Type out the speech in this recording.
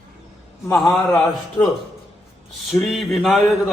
Maharashtra. Shri Vinayak.